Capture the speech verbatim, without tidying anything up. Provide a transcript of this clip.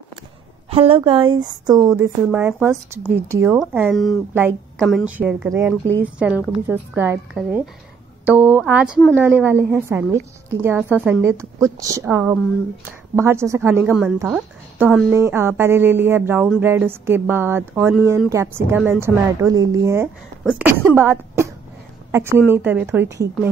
Hello guys, तो this is my first video and like comment share करें and please channel को भी subscribe करें। तो आज हम बनाने वाले हैं सैंडविच, क्योंकि आज था संडे तो कुछ आम, बाहर जैसा खाने का मन था। तो हमने आ, पहले ले लिया है ब्राउन ब्रेड, उसके बाद onion, capsicum and tomato ले लिए है। उसके बाद एक्चुअली मेरी तबीयत थोड़ी ठीक नहीं।